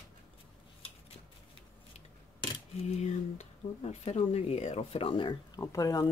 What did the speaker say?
And will that fit on there? Yeah, it'll fit on there. I'll put it on